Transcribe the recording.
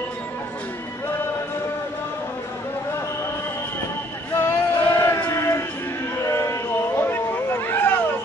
On écoute la guitare.